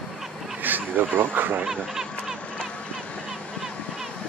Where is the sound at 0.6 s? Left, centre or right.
Right.